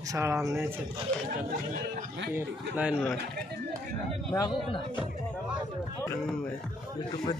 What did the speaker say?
साला नीचे ये लाइन में।